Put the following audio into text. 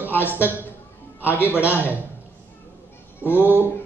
आज तक आगे बढ़ा है वो।